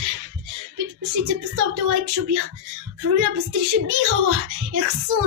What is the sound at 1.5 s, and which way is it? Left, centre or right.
A child's voice, right.